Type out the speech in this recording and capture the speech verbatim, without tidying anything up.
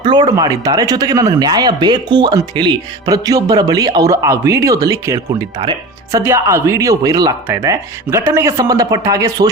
Upload ಮಾಡಿದ್ದಾರೆ. ಜೊತೆಗೆ ನನಗೆ ನ್ಯಾಯ ಬೇಕು ಅಂತ ಹೇಳಿ ಪ್ರತಿಯೊಬ್ಬರ ಬಳಿ ಅವರು ಆ ವಿಡಿಯೋದಲ್ಲಿ ಕೇಳ್ಕೊಂಡಿದ್ದಾರೆ. ಸದ್ಯ ಆ ವಿಡಿಯೋ ವೈರಲ್ ಆಗ್ತಾ ಇದೆ. ಘಟನೆಗೆ ಸಂಬಂಧಪಟ್ಟ ಹಾಗೆ.